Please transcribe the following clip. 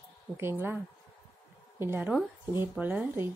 ஓகேங்களா? எல்லோரும் இதே போல்.